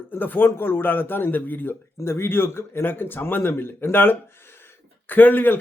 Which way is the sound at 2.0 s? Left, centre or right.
Left.